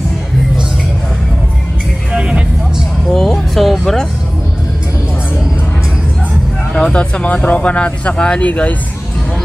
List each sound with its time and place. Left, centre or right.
2.1 s music: right
3.1 s a sound: centre
6.7 s speech: left